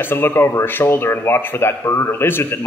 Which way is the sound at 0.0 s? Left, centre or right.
Left.